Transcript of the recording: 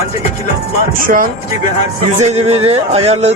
Şu an 151'i ayarladım.